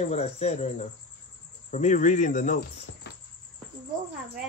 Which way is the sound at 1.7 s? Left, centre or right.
Left.